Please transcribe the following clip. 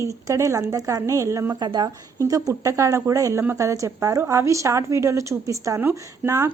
ఇక్కడే లందకాడనే ఎల్లమ్మ కథ, ఇంకా పుట్టకాడ కూడా ఎల్లమ్మ కథ చెప్పారు. అవి షార్ట్ వీడియోలో చూపిస్తాను. నాకు.